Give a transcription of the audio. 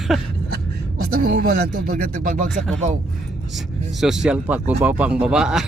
Basta bumaba lang to, pagbagsak, Cubao. Social pa, Cubao pang baba.